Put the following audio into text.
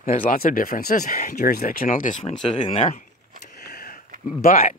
There's lots of differences, jurisdictional differences in there. But